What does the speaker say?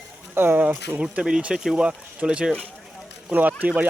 ঘুরতে বেরিয়েছে, কেউ বা চলেছে কোনো আত্মীয় বাড়ি।